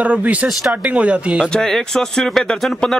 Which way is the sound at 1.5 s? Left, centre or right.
Centre.